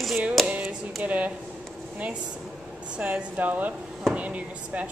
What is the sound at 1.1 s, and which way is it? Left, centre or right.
Speech, right.